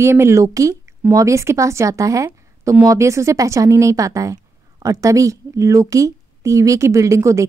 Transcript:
ये में लोकी मोबियस के पास जाता है तो मोबियस उसे पहचान ही नहीं पाता है और तभी लोकी टीवीए की बिल्डिंग को देख।